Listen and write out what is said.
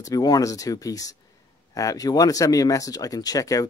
To be worn as a two-piece. If you want to send me a message, I can check out